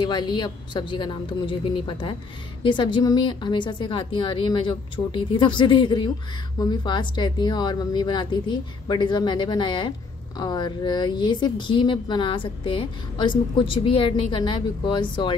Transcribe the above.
ये वाली, अब सब्जी का नाम तो मुझे भी नहीं पता है। ये सब्जी मम्मी हमेशा से खाती आ रही है, मैं जब छोटी थी तब से देख रही हूँ। मम्मी फास्ट रहती हैं और मम्मी बनाती थी, बट इस बार मैंने बनाया है। और ये सिर्फ घी में बना सकते हैं और इसमें कुछ भी ऐड नहीं करना है because salt.